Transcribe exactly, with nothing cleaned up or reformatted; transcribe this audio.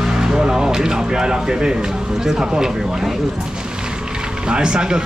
我老哦，恁后壁的人加买的啦，无这头拄都卖完了。来三个。